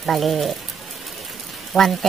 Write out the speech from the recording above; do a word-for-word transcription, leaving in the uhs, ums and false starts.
Bali, one